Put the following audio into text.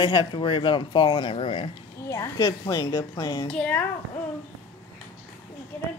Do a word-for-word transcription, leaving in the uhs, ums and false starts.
I have to worry about them falling everywhere. Yeah. Good plan, good plan. Get out. Um, get out.